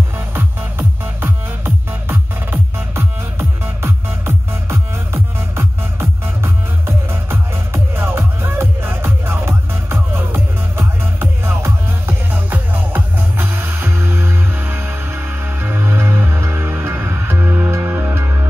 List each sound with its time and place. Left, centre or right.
0.3 s music: right
12.3 s music: right